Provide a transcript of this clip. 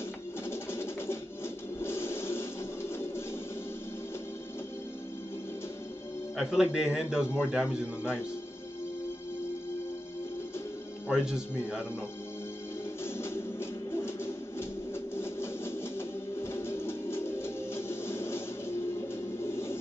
I feel like their hand does more damage than the knives. Or it's just me, I don't know.